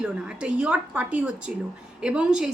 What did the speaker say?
না, একটা yacht party হচ্ছিল এবং সেই।